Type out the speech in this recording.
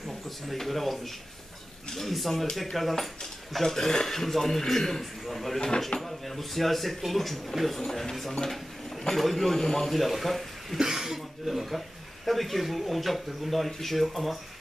Noktasında görev almış insanları tekrardan kucaklayıp içinize almayı düşünüyor musunuz? Yani böyle bir şey var mı? Yani bu siyasette olur çünkü biliyorsunuz yani insanlar bir oy bir oydur mantığıyla bakar, üç oy mantığıyla bakar. Tabii ki bu olacaktır. Bunda hiçbir şey yok ama.